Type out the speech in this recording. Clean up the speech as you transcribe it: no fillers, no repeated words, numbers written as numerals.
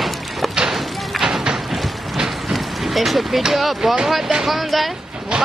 এইসব ভিডিও বড় হয় দেখানো যায়।